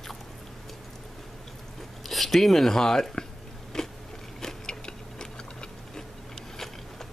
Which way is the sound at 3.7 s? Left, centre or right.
Centre.